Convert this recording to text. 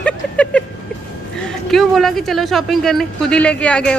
क्यों बोला कि चलो शॉपिंग करने, खुद ही लेके आ गए।